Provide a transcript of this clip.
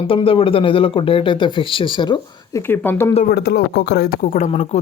19వ విడత నిధులకు డేట్ అయితే ఫిక్స్ చేశారు. ఇక ఈ 19వ విడతలో ఒక్కొక్క రైతుకు కూడా మనకు